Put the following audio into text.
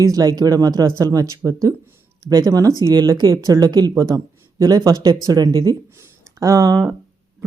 Please like ఇవ్వడం మాత్రం అస్సలు మర్చిపోద్దు. ఇప్పుడైతే మనం సీరియల్లోకి ఎపిసోడ్లోకి వెళ్ళిపోతాం. July 1 episode అండి ఇది.